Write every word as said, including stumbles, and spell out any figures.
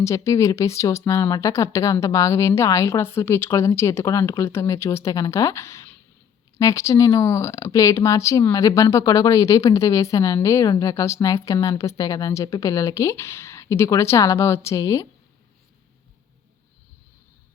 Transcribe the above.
చెప్పి విరిపేసి చూస్తున్నాను అనమాట. కరెక్ట్గా అంత బాగా వేయింది. ఆయిల్ కూడా అస్సలు పీల్చుకోలేదని, చేతి కూడా అంటుకోలేదు మీరు చూస్తే కనుక. నెక్స్ట్ నేను ప్లేట్ మార్చి రిబ్బన్ పకోడా కూడా ఇదే పిండితో వేసానండి. రెండు రకాల స్నాక్స్ కింద అనిపిస్తాయి కదా అని చెప్పి పిల్లలకి. ఇది కూడా చాలా బాగా వచ్చాయి.